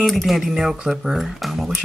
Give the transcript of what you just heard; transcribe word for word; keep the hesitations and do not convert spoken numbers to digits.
Handy dandy nail clipper. Um, I wish